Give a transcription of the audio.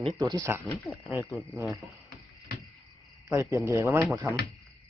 นี่ตัวที่สามไอ้ตัวเนี่ย ไล่เปลี่ยนแยงแล้วมั้งมาคำ